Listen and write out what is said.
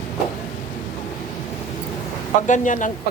Pag ganyan ang